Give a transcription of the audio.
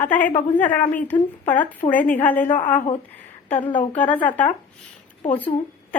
आता हे बघून झाल्यावर आम्ही इथून परत पुढे निघालेलो आहोत. तर लवकरच आता पोचू.